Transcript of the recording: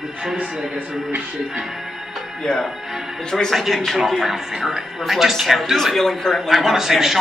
The choices, I guess, are really shaky. Yeah. The choices being I can't cut off my own finger. I just can't do it. Feeling currently. I want to save Sean.